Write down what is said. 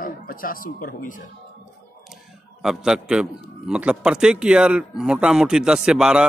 50 से ऊपर होगी सर। अब तक मतलब प्रत्येक ईयर मोटा मोटी 10 से 12।